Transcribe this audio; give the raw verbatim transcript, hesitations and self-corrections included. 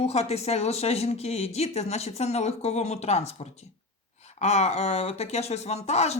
Рухатися лише жінки і діти, значить, це на легковому транспорті. А е, таке щось вантажне.